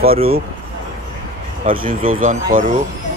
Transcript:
Faruk. Arjin Zozan Faruk.